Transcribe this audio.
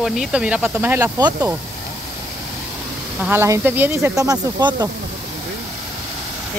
Bonito, mira, para tomarse la foto. Ajá, la gente viene y se toma su foto.